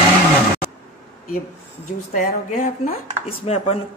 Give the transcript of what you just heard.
ये जूस तैयार हो गया है अपना। इसमें अपन